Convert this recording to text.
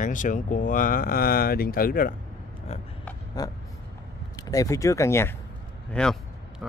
Hãng xưởng của điện tử rồi đó. Đó. Đây phía trước căn nhà, thấy không?